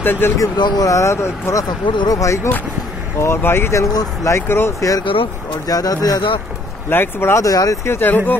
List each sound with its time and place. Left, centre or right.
0.0 s speech: left
0.6 s speech: left
0.8 s speech: left
1.9 s speech: left
2.1 s speech: left
3.9 s speech: left
4.3 s speech: left
4.7 s speech: left
6.9 s speech: left
7.4 s speech: left
7.8 s speech: left